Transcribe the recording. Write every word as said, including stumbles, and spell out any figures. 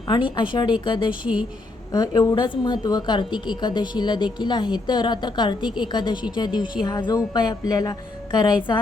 आणि आषाढ एकादशी एवढंच महत्त्व कार्तिक एकादशीला देखील आहे. तर आता कार्तिक एकादशीच्या दिवशी हा जो उपाय आपल्याला करायचा.